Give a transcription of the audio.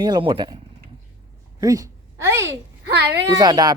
นี่เราหมดอ่ะ เฮ้ย เฮ้ย หายไปไง อุตส่าห์ด่า